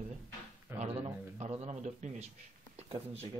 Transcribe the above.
Aradan ama 4 gün geçmiş. Dikkatini çeker.